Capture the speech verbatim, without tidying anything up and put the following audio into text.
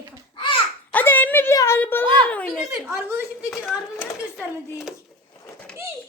Hadi Emir bir arabalar oynasın. Emir, arkadaşımdaki arabaları göstermedik.